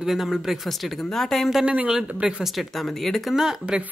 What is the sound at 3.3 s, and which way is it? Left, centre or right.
Speech, centre.